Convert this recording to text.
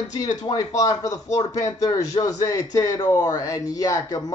17 to 25 for the Florida Panthers, Jose Theodore and Jakob.